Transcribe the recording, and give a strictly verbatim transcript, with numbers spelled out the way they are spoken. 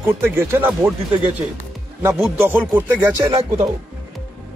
করতে গেছে না ভোট দিতে গেছে না বুথ দখল করতে গেছে না কোথাও।